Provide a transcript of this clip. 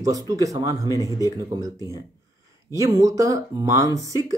वस्तु के समान हमें नहीं देखने को मिलती हैं। ये मूलतः मानसिक